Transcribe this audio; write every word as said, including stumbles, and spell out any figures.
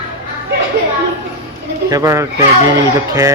개발할 때 미리 이렇게.